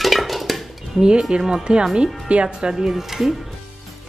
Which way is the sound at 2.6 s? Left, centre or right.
Centre.